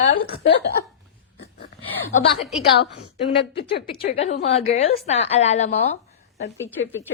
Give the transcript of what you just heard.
O bakit ikaw, nung nagpicture-picture ka ng mga girls, naaalala mo? Nagpicture-picture.